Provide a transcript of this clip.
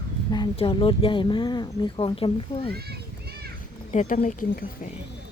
ลานจอดรถใหญ่มาก มีของชำร่วย เดี๋ยวต้องได้กินกาแฟ